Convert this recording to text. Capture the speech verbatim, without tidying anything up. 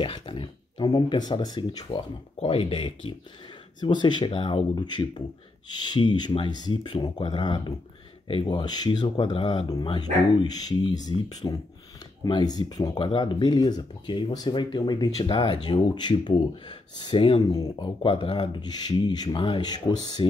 Certa, né? Então vamos pensar da seguinte forma. Qual é a ideia aqui? Se você chegar a algo do tipo x mais y ao quadrado é igual a x ao quadrado mais dois x y mais y ao quadrado, beleza, porque aí você vai ter uma identidade, ou tipo seno ao quadrado de x mais cosseno.